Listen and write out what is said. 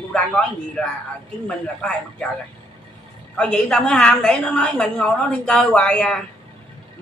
Tôi đang nói gì là chứng minh là có hai mặt trời rồi. Có vậy ta mới ham để nó nói mình ngồi nói thiên cơ hoài à.